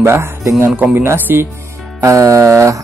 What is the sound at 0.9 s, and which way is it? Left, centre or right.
Speech, right.